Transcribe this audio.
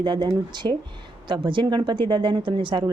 દાદાનું જ છે. તો આ ભજન ગણપતિ દાદાનું તમને સારું.